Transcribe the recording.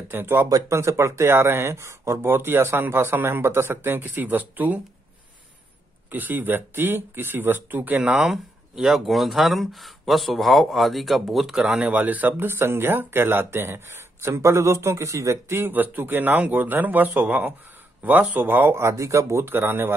हैं। तो आप बचपन से पढ़ते आ रहे हैं और बहुत ही आसान भाषा में हम बता सकते हैं, किसी वस्तु, किसी व्यक्ति, किसी वस्तु के नाम या गुणधर्म व स्वभाव आदि का बोध कराने वाले शब्द संज्ञा कहलाते हैं। सिंपल है दोस्तों, किसी व्यक्ति, वस्तु के नाम, गुणधर्म व स्वभाव आदि का बोध कराने वाले।